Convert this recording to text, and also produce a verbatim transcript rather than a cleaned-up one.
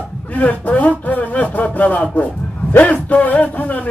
y del producto de nuestro trabajo. Esto es una